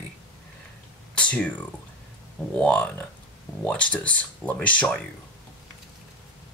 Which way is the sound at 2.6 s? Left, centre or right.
Centre.